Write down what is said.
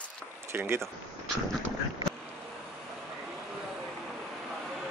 Chiringuito.